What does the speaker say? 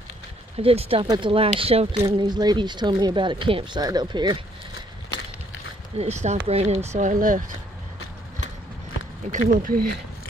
I did stop at the last shelter and these ladies told me about a campsite up here. And it stopped raining, so I left and come up here.